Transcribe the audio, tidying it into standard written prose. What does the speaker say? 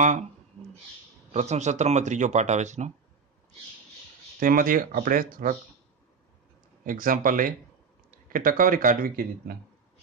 પ્રથમ સત્રમાં ત્રીજો પાઠ આવે છે. તો એમાંથી આપણે થોડાક એક્ઝામ્પલ લઈએ કે ટકાવારી કાઢવી કઈ રીતના.